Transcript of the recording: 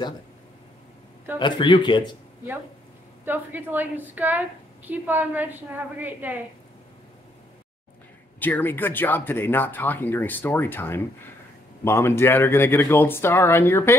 That's for you, kids. Yep. Don't forget to like and subscribe. Keep on wrenching and have a great day. Jeremy, good job today not talking during story time. Mom and Dad are going to get a gold star on your page.